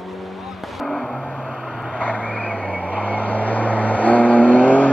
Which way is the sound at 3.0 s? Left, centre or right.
Left.